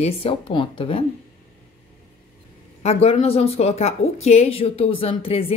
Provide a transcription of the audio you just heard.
Esse é o ponto, tá vendo? Agora, nós vamos colocar o queijo. Eu tô usando 300